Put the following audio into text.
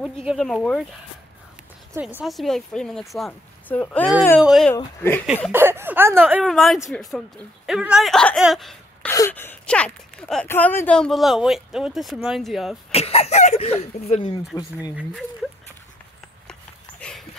Would you give them a word? So this has to be like 3 minutes long. So, ew, ew. I don't know, it reminds me of something. It reminds, chat, comment down below what this reminds you of. What does that even supposed to mean?